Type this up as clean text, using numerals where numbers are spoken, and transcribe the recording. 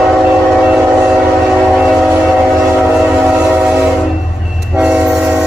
(no speech)